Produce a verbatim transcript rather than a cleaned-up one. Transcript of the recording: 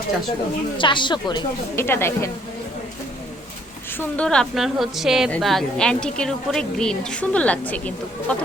চারশো করে। এটা দেখেন, সুন্দর আপনার হচ্ছে অ্যান্টিকের উপরে গ্রিন, সুন্দর লাগছে কিন্তু। কত?